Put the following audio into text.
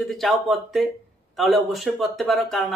যদি চাও পড়তে তাহলে অবশ্যই পড়তে পারো, কারণ।